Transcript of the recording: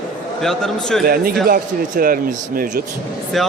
Fiyatlarımız şöyle. Veya ne gibi aktivitelerimiz mevcut?